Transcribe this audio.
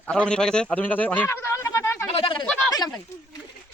18 minute হয়ে গেছে, আর 2 minute আছে। অনেক।